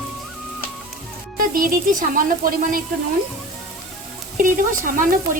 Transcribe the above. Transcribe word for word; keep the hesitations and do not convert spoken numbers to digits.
তো দিয়ে দিচ্ছি সামান্য পরিমাণে একটু নুন, দিয়ে দেবো সামান্য পরিমাণে।